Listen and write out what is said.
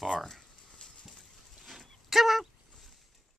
Bar. Come on.